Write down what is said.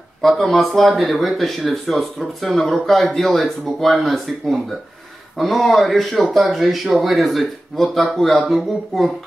Потом ослабили, вытащили, все, струбцина в руках, делается буквально секунда. Но решил также еще вырезать вот такую одну губку.